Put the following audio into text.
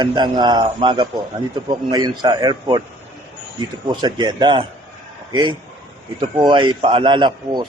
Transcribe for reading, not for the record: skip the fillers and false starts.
Magandang umaga po. Nandito po ako ngayon sa airport dito po sa Jeddah. Okay? Ito po ay paalala po.